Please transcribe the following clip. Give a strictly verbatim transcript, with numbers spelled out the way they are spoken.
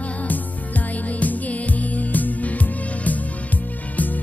Lai lung gelin.